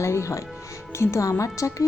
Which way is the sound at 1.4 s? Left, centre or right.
Left.